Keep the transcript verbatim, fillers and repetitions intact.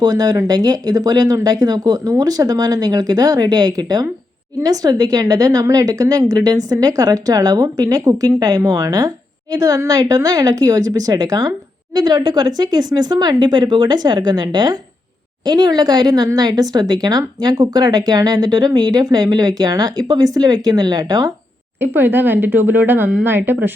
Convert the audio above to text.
പോകുന്നവരുണ്ടെങ്കിൽ ഇതുപോലെ ഒന്ന് ഉണ്ടാക്കി നോക്കൂ. നൂറ് ശതമാനം നിങ്ങൾക്കിത് റെഡിയായി കിട്ടും. പിന്നെ ശ്രദ്ധിക്കേണ്ടത് നമ്മൾ എടുക്കുന്ന ഇൻഗ്രീഡിയൻസിന്റെ കറക്റ്റ് അളവും പിന്നെ കുക്കിംഗ് ടൈമും ആണ്. ഇത് നന്നായിട്ടൊന്ന് ഇളക്കി യോജിപ്പിച്ചെടുക്കാം. ഇനി ഇതിലോട്ട് കുറച്ച് കിസ്മിസും അണ്ടിപ്പരിപ്പ് കൂടെ ചേർക്കുന്നുണ്ട്. ഇനിയുള്ള കാര്യം നന്നായിട്ട് ശ്രദ്ധിക്കണം. ഞാൻ കുക്കർ അടയ്ക്കുകയാണ്. എന്നിട്ടൊരു മീഡിയം ഫ്ലെയിമിൽ വെക്കുകയാണ്. ഇപ്പോൾ വിസിൽ വെക്കുന്നില്ല കേട്ടോ. ഇപ്പോൾ ഇതാ വെന്റ് ട്യൂബിലൂടെ നന്നായിട്ട് പ്രഷർ.